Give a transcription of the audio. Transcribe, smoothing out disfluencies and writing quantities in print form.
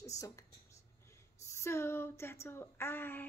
It's so good. So that's all I.